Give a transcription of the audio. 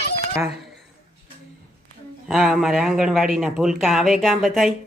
હા, અમારે આંગણવાડીના ભૂલકા આવે ગામ બધાય.